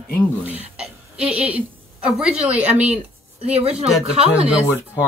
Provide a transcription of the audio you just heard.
England. It originally, I mean, the original colonists.